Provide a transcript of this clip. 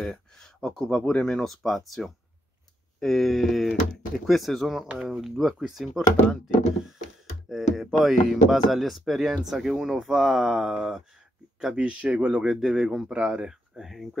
Occupa pure meno spazio. E questi sono due acquisti importanti. Poi in base all'esperienza che uno fa capisce quello che deve comprare. In